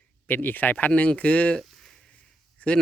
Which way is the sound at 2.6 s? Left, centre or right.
Centre.